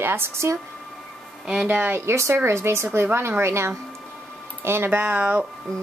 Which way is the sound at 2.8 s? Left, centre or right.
Right.